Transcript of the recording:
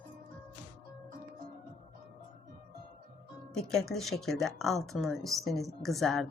Diqqətli şəkildə altını, üstünü qızardım.